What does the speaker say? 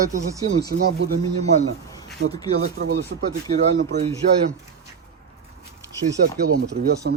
За ціну, ціна буде мінімальна. На такий електровелосипед, який реально проїжджає 60 км. Я сам.